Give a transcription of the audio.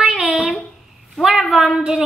My name. One of them didn't.